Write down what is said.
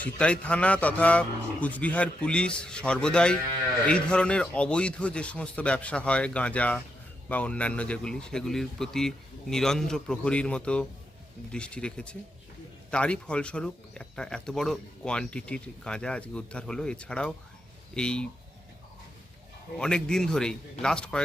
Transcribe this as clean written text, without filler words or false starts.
সিতাই থানা তথা কুচবিহার পুলিশ সর্বদাই এই ধরনের অবৈধ যে সমস্ত ব্যবসা হয়, গাঁজা বা অন্যান্য যেগুলি, সেগুলির প্রতি নিরন্ধ্র প্রহরীর মতো দৃষ্টি রেখেছে। তারই ফলস্বরূপ একটা এত বড় কোয়ান্টিটির গাঁজা আজকে উদ্ধার হলো। এছাড়াও এই অনেক দিন ধরেই লাস্ট কয়েক